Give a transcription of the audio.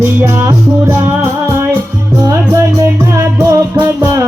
પુરાય ગગનના ગોખમાં.